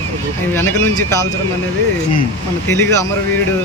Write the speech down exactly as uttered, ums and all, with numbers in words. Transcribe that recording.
ఆయన వెనక నుంచి కాల్చడం అనేది మన తెలుగు అమరవీరుడు.